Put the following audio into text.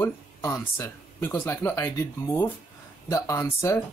answer, because like I did move the answer.